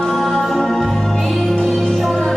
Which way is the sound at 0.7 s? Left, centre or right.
Centre.